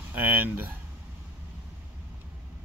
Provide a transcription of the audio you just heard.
And.